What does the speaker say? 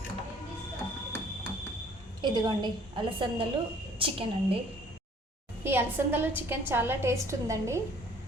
ఇదిగోండి అలసందలు చికెన్ అండి. ఈ అలసందలు చికెన్ చాలా టేస్ట్ ఉందండి.